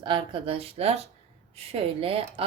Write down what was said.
Arkadaşlar şöyle.